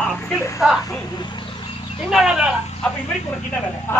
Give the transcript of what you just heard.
என்ன வேலை? அப்ப இவருக்கு உனக்கு என்ன வேலை?